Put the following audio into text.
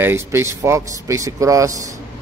Space Fox, Space Cross.